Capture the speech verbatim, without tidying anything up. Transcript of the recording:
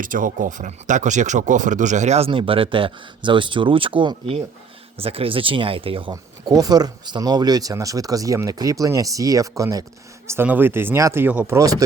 Цього кофра. Також, якщо кофр дуже грязний, берете за ось цю ручку і закри... зачиняєте його. Кофр встановлюється на швидкоз'ємне кріплення C F Connect. Встановити, зняти його просто.